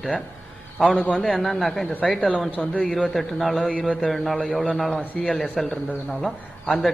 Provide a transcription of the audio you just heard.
அவனுக்கு வந்து என்னன்னாக்கா இந்த சைட் அலவன்ஸ் வந்து 28 நாளோ 27 நாளோ எவ்வளோ நாளோ CLSL இருந்ததுனாலும் அந்த.